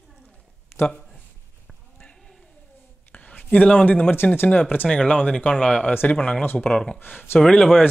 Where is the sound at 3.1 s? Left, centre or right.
Left.